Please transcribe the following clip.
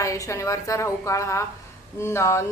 आहे. शनिवारचा राहू काळ हा.